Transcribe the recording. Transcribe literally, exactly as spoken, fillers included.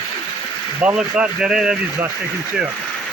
Balıklar, dereyle biz. Başka kimse yok.